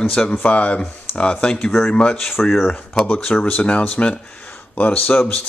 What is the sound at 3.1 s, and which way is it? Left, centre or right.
Speech, left.